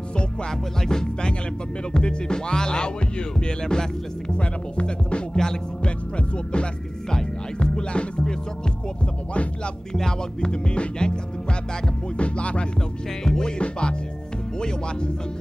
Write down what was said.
Soul crap with license dangling from middle digit wildin'. How are you? Feeling restless, incredible. Set to full galaxy bench press off the resting site. Icicle atmosphere circles corpse of a once lovely, now ugly demeanor. Yank out the grab bag of poison blocks. Presto chain. The voyage botches. The voyeur watches.